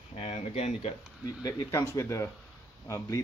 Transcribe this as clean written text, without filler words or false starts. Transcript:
And again, it comes with the bleed.